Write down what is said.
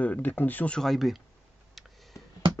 des conditions sur A et B.